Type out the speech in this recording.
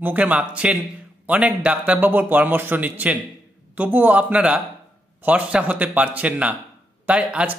মুখে মাখছেন, অনেক ডাক্তারবাবুর পরামর্শ নিচ্ছেন, তবুও আপনারা ফর্সা হতে পারছেন না। তাই আজ।